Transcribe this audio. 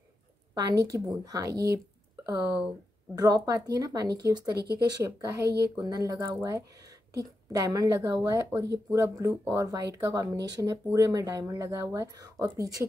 पानी की बूंद, हाँ ये ड्रॉप आती है ना पानी की, उस तरीके के शेप का है। ये कुंदन लगा हुआ है, ठीक, डायमंड लगा हुआ है और ये पूरा ब्लू और वाइट का कॉम्बिनेशन है, पूरे में डायमंड लगा हुआ है। और पीछे।